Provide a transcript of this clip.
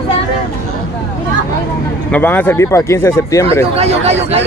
Nos van a servir para el 15 de septiembre.